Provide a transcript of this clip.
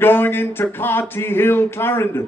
Going into Carty Hill, Clarendon.